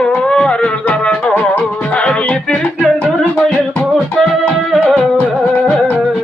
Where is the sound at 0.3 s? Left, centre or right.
Centre.